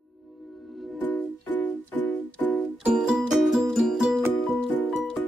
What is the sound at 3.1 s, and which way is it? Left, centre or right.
Music, centre.